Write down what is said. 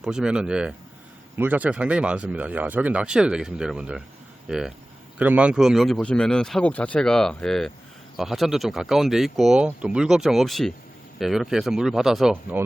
보시면은 예, 물 자체가 상당히 많습니다. 야, 저기 낚시해도 되겠습니다, 여러분들. 예. 그런 만큼 여기 보시면은 사곡 자체가 예, 하천도 좀 가까운 데 있고 또 물 걱정 없이 예, 이렇게 해서 물을 받아서.